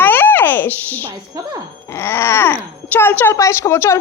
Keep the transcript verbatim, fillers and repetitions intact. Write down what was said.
পায়েস। পায়েস খাবা? হ্যাঁ, চল চল পায়েস খাবো, চল।